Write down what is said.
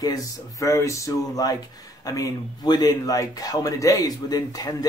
is very soon. Like, I mean, within like how many days? Within 10